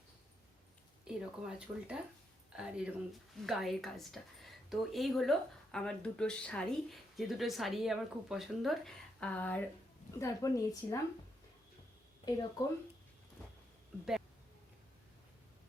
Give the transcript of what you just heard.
এরকম আঁচলটা আর এরকম গায়ের কাজটা। তো এই হলো আমার দুটো শাড়ি, যে দুটো শাড়ি আমার খুব পছন্দর। আর তারপর নিয়েছিলাম এরকম।